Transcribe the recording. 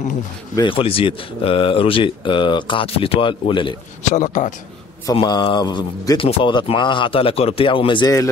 باهي، قول لي زياد، روجي قاعد في l'Étoile ولا لا؟ ان شاء الله قاعد. فما بديت المفاوضات معاه، عطى l'accord بتاعه مازال.